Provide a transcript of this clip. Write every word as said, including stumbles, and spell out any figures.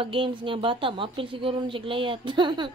Games nga bata, maapil siguro ni siya layat.